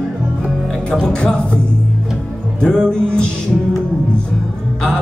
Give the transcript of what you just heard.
A cup of coffee, dirty shoes.